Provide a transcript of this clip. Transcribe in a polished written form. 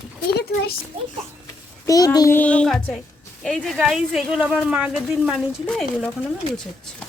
দিদি। কাঁচাই। এই যে গাইস, এগুলো আমার মা আগের দিন বানিয়েছিল, এগুলো এখন আমি গুছাচ্ছি।